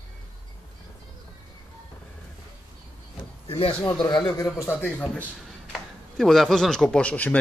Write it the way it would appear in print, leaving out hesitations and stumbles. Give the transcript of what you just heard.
Ηλία, σήμερα το εργαλείο πήρε προστατή, έχεις να πεις. Τίποτα, αυτός ήταν ο σκοπός ο σημερινός.